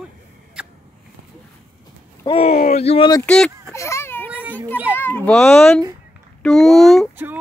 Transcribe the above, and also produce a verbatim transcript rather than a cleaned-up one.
Oh, you wanna kick? One, two.